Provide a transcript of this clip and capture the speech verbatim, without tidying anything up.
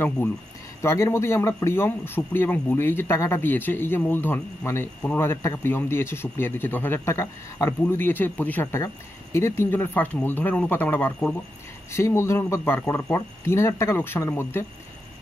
এবং বুলু। তো আগের মতোই আমরা প্রিয়ম, সুপ্রিয়া এবং বুলু এই যে টাকাটা দিয়েছে, এই যে মূলধন মানে পনেরো হাজার টাকা প্রিয়ম দিয়েছে, সুপ্রিয়া দিয়েছে দশ হাজার টাকা আর বুলু দিয়েছে পঁচিশ হাজার টাকা, এদের তিনজনের ফার্স্ট মূলধনের অনুপাত আমরা বার করব। সেই মূলধনের অনুপাত বার করার পর তিন হাজার টাকা লোকসানের মধ্যে।